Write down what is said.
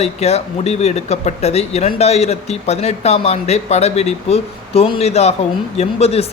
முடிவு எடுக்கப்பட்டது. 2018ஆம் ஆண்டே படப்பிடிப்பு துவங்கியதாகவும் 80.